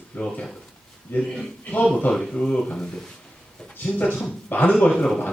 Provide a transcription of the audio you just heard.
이렇게 처음부터 이렇게 쭉 봤는데 진짜 참 많은 거 했더라고.